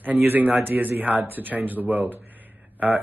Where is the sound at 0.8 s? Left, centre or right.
Right.